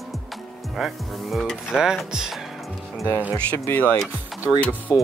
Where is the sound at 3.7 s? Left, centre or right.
Left.